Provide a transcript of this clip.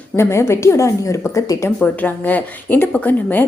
நம்ம வெற்றியோட அண்ணி ஒரு பக்கம் திட்டம் போடுறாங்க. இந்த பக்கம் நம்ம